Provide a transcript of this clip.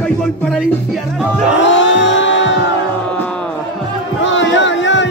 Y voy para el infierno.